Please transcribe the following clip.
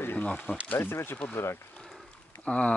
No. Дай си вече подберак. А.